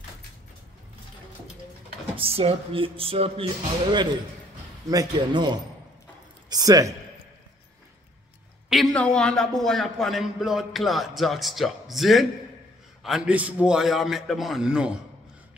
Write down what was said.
Sir P already mek yuh know seh him nuh want da bwoy yah pon him bloodclaat jockstrap. Zeen? And dis bwoy yah mek di man know.